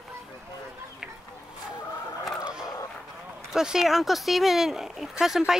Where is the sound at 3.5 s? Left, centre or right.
Centre.